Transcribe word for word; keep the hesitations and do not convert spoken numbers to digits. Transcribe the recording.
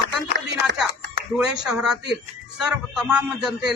स्वातंत्र्य दिनाच्या धुळे शहरातील सर्व तमाम जनतेला.